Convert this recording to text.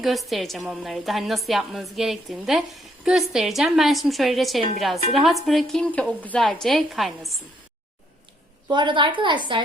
Göstereceğim onları da. Hani nasıl yapmanız gerektiğini de göstereceğim. Ben şimdi şöyle reçelimi biraz rahat bırakayım ki o güzelce kaynasın. Bu arada arkadaşlar,